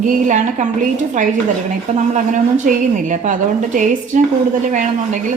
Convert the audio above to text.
ഗീയിലാണ് complete fry ചെയ്തെടുക്കണം. ഇപ്പം നമ്മൾ അങ്ങനെയൊന്നും ചെയ്യുന്നില്ല. അപ്പോൾ അതുകൊണ്ട് ടേസ്റ്റിന് കൂടുതൽ വേണമെന്നുണ്ടെങ്കിൽ